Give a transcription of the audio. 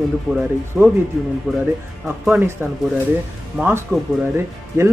வந்து போகிறாரு, Soviet union போகிறாரு, ஆப்கானிஸ்தான் போகிறாரு, மாஸ்கோ போகிறாரு.